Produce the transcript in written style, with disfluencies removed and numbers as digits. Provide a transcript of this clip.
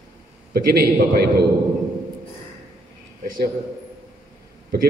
Begini Bapak Ibu. Siap.